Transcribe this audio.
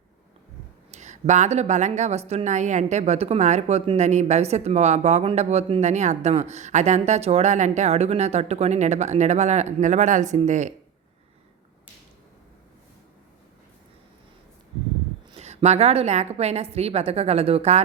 బాధలు బలంగా వస్తున్నాయి అంటే బతుకు మారిపోతుందని, భవిష్యత్ బాగుండబోతుందని అర్థం. అదంతా చూడాలంటే అడుగున తట్టుకొని నిలబడాల్సిందే. మగాడు లేకపోయినా స్త్రీ బతకగలదు.